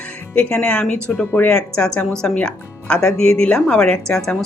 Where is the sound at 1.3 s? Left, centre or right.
Left.